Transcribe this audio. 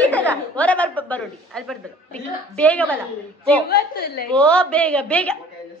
ಹೊರ ಬರೋಡಿ ಅಲ್ಲಿ ಬರ್ಬರ ಬೇಗ ಬಲ. ಓ ಬೇಗ ಬೇಗ.